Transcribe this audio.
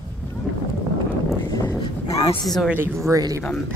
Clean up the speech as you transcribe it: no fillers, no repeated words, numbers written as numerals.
Now this is already really bumpy.